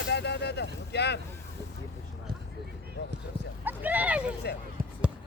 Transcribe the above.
Да. Лук'ян. Рома, все. Все.